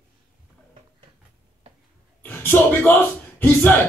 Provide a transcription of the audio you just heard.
So because he said,